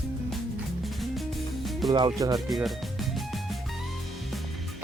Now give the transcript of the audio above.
फुल गावच्या सारखी घर.